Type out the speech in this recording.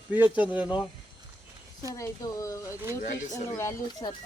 pH ಅಂದ್ರೇನು? Sir, ಇದು nutrition value sir.